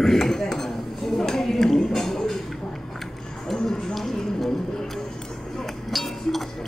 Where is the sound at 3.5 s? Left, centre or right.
Centre.